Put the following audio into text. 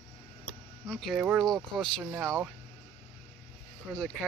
Okay, we're a little closer now. Where's the